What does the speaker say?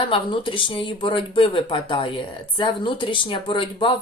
Тема внутрішньої боротьби випадає. Це внутрішня боротьба.